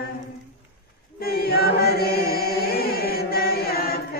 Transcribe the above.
योहरे दया।